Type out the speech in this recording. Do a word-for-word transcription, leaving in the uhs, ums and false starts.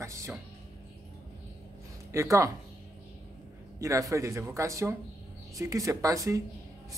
Et quand il a fait des invocations, ce qui s'est passé,